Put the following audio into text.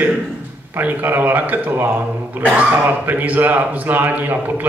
Paní Karela Raketová bude dostávat peníze a uznání a potlesk.